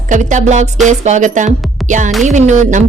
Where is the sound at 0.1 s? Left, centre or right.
Right.